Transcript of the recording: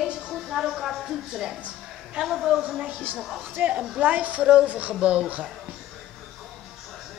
Deze goed naar elkaar toe trekt. Ellebogen netjes naar achter en blijf voorover gebogen.